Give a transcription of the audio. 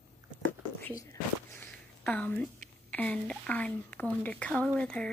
And I'm going to color with her.